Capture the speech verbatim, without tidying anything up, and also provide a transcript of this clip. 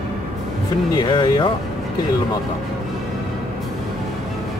في النهاية كاين المطار.